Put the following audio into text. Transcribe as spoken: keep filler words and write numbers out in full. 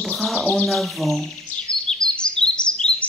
Bras en avant.